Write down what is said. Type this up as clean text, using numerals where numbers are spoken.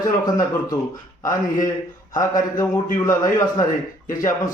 लोकांना करतो आणि हा कार्यक्रम OTVला लाईव्ह असणार आहे, याची आपण.